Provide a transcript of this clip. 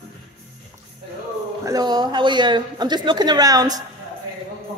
Hello, how are you? I'm just looking around.